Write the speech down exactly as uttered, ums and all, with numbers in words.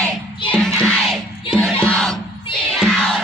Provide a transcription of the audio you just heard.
เกียงไกรยืนยงสีเรา